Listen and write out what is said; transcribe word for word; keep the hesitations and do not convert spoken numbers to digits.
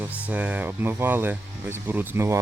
Все обмивали, весь бруд змивали.